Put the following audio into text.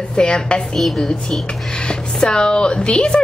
Sam SE Boutique. So these are